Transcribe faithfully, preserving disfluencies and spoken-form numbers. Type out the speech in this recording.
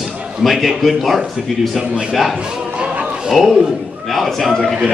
You might get good marks if you do something like that. Oh, now it sounds like a good